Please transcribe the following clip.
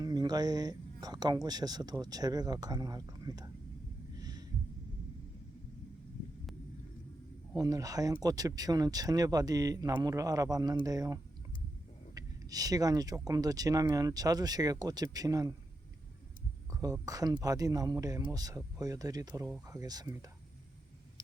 민가에 가까운 곳에서도 재배가 가능할 겁니다. 오늘 하얀 꽃을 피우는 처녀바디 나무를 알아봤는데요. 시간이 조금 더 지나면 자주색의 꽃이 피는 그 큰 바디 나무의 모습 보여드리도록 하겠습니다.